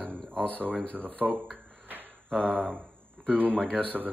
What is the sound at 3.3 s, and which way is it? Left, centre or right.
Speech, right.